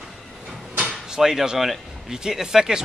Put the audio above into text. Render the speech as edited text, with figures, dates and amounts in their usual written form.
Sliders on it. If you take the thickest